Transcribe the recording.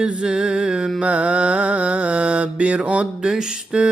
Yüzüme bir ot düştü.